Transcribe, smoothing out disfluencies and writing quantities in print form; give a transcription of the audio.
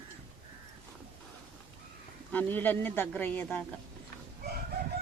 ఆ నీళ్ళన్నీ దగ్గర అయ్యేదాకా.